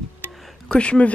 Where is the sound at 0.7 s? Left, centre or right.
Left.